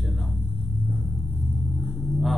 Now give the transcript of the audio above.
Now.